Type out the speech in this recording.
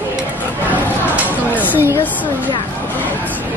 吃一个试一下，好不好吃？